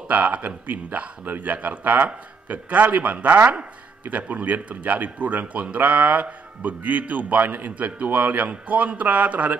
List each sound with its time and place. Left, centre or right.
0.1 s speech: right